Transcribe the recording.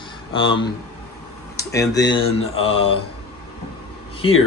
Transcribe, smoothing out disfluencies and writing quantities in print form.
And then here.